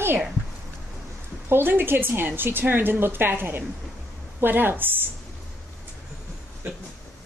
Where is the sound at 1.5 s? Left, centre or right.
Right.